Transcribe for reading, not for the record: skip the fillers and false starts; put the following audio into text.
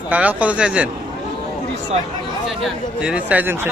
কাকা কত চাইছেন? 30 চাইছেন।